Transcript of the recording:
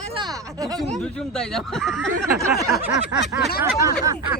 ધુસુમ ધુસુમ થાય છે.